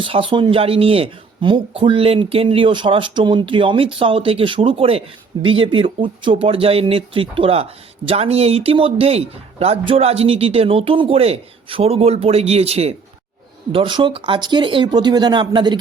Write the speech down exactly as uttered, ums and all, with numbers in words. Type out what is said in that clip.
শাসন জারি নিয়ে মুখ খুললেন কেন্দ্রীয় স্বরাষ্ট্রমন্ত্রী অমিত শাহ থেকে শুরু করে বিজেপির উচ্চ পর্যায়ের নেতৃত্বরা, জানিয়ে ইতিমধ্যেই রাজ্য রাজনীতিতে নতুন করে শোরগোল পড়ে গিয়েছে। দর্শক, আজকের এই প্রতিবেদনে আপনাদের।